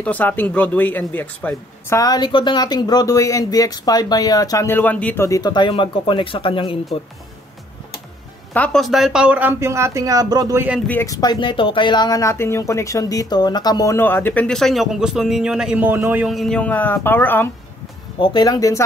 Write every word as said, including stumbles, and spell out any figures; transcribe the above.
Sa ating Broadway N V X five. Sa likod ng ating Broadway N V X five may uh, channel one dito. Dito tayo magko-connect sa kanyang input. Tapos dahil power amp yung ating uh, Broadway N V X five na ito, kailangan natin yung connection dito naka-mono. Uh, depende sa inyo kung gusto niyo na i-mono yung inyong uh, power amp. Okay lang din. Sa